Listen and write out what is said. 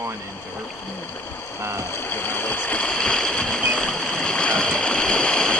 And dirt. But my little.